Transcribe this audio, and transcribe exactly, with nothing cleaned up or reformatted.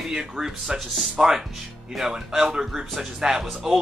Maybe a group such as Sponge, you know, an elder group such as that was old.